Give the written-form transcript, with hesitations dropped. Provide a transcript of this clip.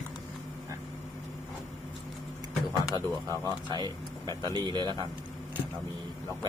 ดูความสะดวกเราก็ใช้แบตเตอรี่เลยแล้วกัน เรามีล็อกแบต